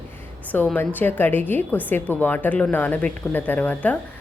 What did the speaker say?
So మంచిగా కడిగి కొద్దిసేపు వాటర్లో నానబెట్టుకున్న తర్వాత.